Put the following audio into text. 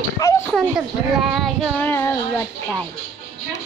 I just want the black or what kind.